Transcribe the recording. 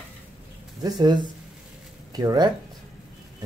This is curette.